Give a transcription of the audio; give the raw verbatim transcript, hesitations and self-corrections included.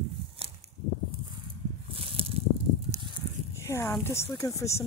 Yeah, I'm just looking for some.